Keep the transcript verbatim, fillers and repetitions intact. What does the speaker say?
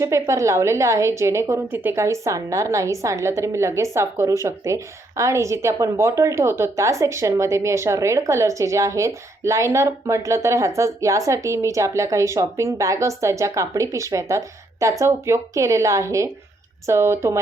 Paper लावलेले आहे, जेणेकरून तिथे काही सांडणार नाही. सांडलं तरी मी लगेच साफ करू शकते. आणि जिथे आपण बॉटल ठेवतो त्या सेक्शनमध्ये मी अशा रेड कलरचे जे आहेत लायनर म्हटलं तर ह्याचा यासाठी मी ज्या आपल्या काही शॉपिंग बॅग असतात, ज्या कापडी पिशव्या येतात, त्याचा उपयोग केलेला आहे. सो तुम्हाला.